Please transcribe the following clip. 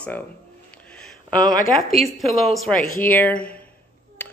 So I got these pillows right here.